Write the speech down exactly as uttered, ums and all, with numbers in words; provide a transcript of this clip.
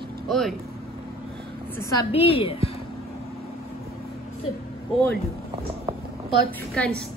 Oi, você sabia? Seu olho pode ficar.